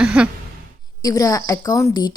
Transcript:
ಇವರ ಅಕೌಂಟ್.